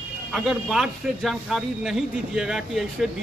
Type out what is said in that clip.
अगर बाद से जानकारी नहीं दीजिएगा कि ऐसे।